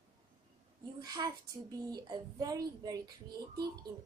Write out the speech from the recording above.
You have to be a very, very creative in